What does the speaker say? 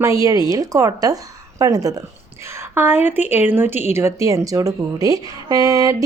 മയ്യഴിയിൽ കോട്ട പണിതത്. 1725 കൂടി.